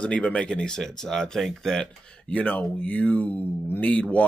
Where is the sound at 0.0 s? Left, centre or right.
Left; by 1.8 s centre.